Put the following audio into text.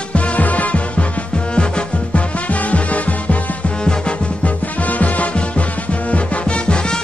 (no speech)